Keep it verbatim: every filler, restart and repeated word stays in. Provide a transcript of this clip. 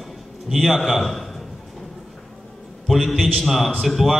Ніяка політична ситуація.